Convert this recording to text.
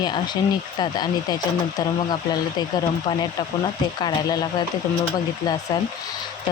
असे निघतात आणि त्याच्यानंतर मग आपल्याला ते गरम पाण्यात टाकून ते काढायला लागतात. ते तुम्ही बघितलं असाल. तर.